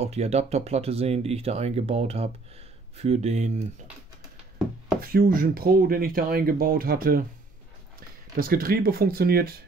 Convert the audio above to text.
Auch die Adapterplatte sehen, die ich da eingebaut habe für den Fusion Pro, den ich da eingebaut hatte. Das Getriebe funktioniert.